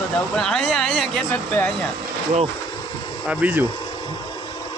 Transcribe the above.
જવું પણ અહીંયા કેસેટ છે અહીંયા. જો, આ બીજું.